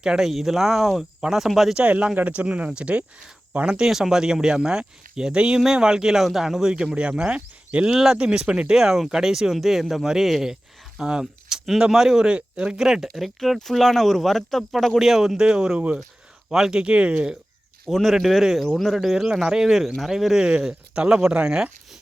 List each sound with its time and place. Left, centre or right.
0.0 s speech: centre
1.7 s speech: right
3.8 s speech: centre
7.9 s speech: centre
12.8 s speech: centre
17.8 s speech: centre